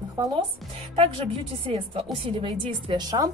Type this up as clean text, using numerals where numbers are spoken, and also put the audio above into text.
Волос. Также бьюти-средство усиливает действие шампуня.